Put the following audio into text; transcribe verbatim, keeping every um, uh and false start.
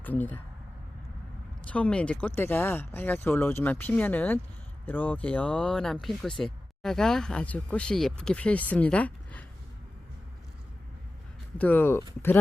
예쁩니다. 처음에 이제 꽃대가 빨갛게 올라오지만 피면은 이렇게 연한 핑크색 가 아주 꽃이 예쁘게 펴 있습니다. 또.